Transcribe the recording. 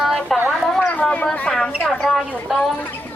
แต่ว่ารถรางเราเบอร์3จอดรออยู่ตรง